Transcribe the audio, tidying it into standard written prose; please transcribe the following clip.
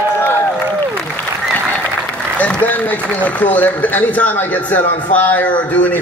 And Ben makes me look cool. Anytime I get set on fire or do anything.